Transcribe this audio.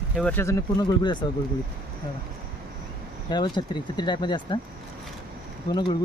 हे वरच्या बाजूने पूर्ण गुळगुळीत असतं, गुळगुळीत. हे बघा. ह्यावर छत्री छत्री टाईपमध्ये असतं, पूर्ण गुळगुळीत.